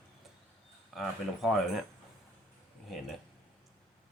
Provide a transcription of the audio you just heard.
เป็นหลวงพ่ออะไรเนี่ย ไม่เห็นเลย